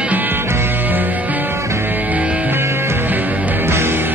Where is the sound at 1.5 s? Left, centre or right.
Right.